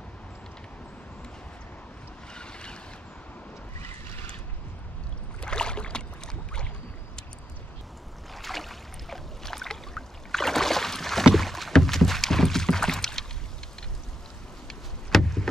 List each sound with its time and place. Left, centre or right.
2.3 s boat: centre
5.4 s boat: centre
8.4 s boat: centre
11.3 s rowboat: centre
14.7 s a sound: centre